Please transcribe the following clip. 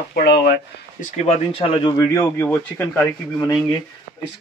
पड़ा हुआ है। इसके बाद इंशाल्लाह जो वीडियो होगी वो चिकनकारी की भी बनाएंगे। इस।